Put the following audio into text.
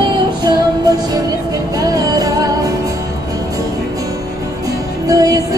Ушам больше в несколько раз. Но если